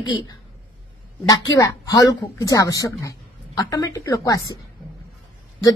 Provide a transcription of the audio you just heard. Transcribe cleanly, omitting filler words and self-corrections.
ଡାକିବା ହଲକୁ କିଛି ଆବଶ୍ୟକ ନାହିଁ, ଅଟୋମେଟିକ ଲୋକ ଆସିବେ।